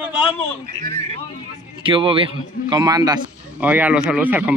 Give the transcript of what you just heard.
Vamos. ¿Qué hubo, viejo? ¿Cómo andas? Oiga, los saludos al